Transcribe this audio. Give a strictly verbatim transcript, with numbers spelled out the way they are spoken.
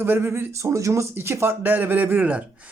Verebilir, sonucumuz iki farklı değer verebilirler.